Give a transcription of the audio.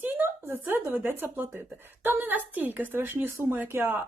За це доведеться платити. Там не настільки страшні суми, як я.